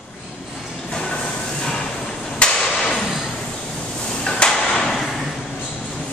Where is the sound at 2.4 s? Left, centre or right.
Centre.